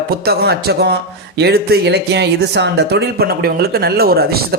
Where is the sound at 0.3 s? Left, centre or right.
Right.